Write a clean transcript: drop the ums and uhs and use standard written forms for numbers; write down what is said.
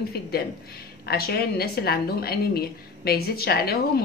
في الدم، عشان الناس اللي عندهم انيميا ما يزيدش عليهم.